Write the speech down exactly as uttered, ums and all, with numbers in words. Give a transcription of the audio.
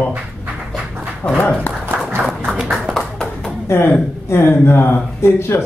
All right. And, and uh, it just